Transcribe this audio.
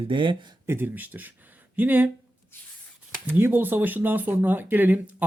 Elde edilmiştir. Yine Niğbolu Savaşı'ndan sonra gelelim.